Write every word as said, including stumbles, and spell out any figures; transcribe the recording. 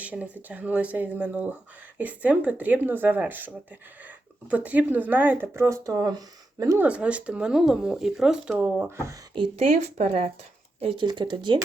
Ще не затягнулися із минулого. І з цим потрібно завершувати. Потрібно, знаєте, просто минуле залишити в минулому і просто йти вперед. І тільки тоді.